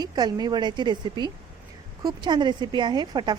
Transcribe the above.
कलमी वड्याची रेसिपी. खूप छान रेसिपी आहे. फटाफट.